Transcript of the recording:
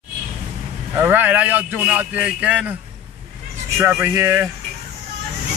All right, how y'all doing out there again? It's Trevor here.